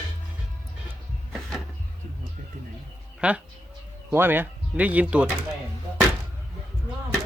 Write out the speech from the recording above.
กินหัวเป็ดที่ไหน ฮะ หัวไหมหรือยินตูด ไม่ก็